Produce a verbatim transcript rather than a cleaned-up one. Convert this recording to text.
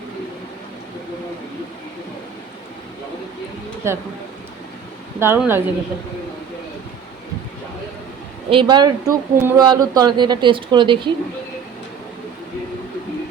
দেখো, দারুণ লাগছে খেতে। এইবার একটু কুমড়ো আলুর তরকারিটা টেস্ট করে দেখি।